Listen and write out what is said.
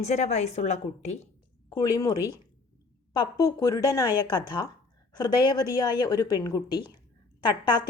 5.5 വയസ്സുള്ള കുട്ടി, കുളിമുറി, പപ്പു കുരുടനായ കഥ, ഹൃദയവതിയായ ഒരു പെൺകുട്ടി, തട്ടാത്തി.